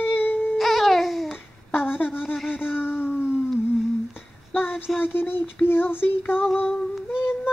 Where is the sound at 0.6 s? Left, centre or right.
Centre.